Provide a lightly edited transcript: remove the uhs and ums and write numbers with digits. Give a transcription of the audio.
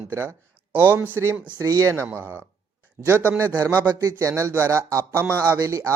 મંત્ર ઓમ શ્રીમ શ્રીયે નમઃ. જો તમને ધર્મભક્તિ ચેનલ દ્વારા આપવામાં આવેલી આ